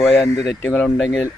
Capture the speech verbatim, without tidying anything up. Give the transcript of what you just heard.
പോയ എന്ത് തെറ്റുകളുണ്ടെങ്കിൽ.